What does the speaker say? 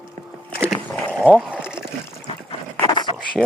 O, coś.